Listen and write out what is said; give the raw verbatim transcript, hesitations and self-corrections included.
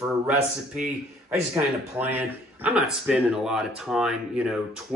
For a recipe, I just kind of plan. I'm not spending a lot of time, you know,